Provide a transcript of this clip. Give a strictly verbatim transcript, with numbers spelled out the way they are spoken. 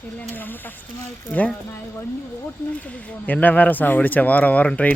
இல்லை, எனக்கு ரொம்ப கஷ்டமாக இருக்கு. ஏன்? நான் வண்டி ஓட்டணும்னு சொல்லி போனேன். என்ன வேற சாவடிச்ச வாரம் வாரம் ட்ரெயின்.